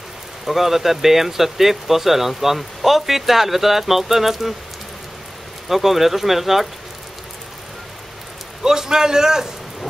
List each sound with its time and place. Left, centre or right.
0.5 s speech: centre
5.7 s speech: centre
8.6 s a man's voice: centre